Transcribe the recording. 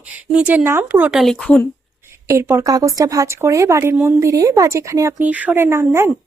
নিজের নাম পুরোটা লিখুন। এরপর কাগজটা ভাঁজ করে বাড়ির মন্দিরে বা যেখানে আপনি ঈশ্বরের নাম নেন।